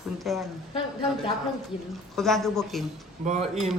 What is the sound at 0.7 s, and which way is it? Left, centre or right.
Speech, centre.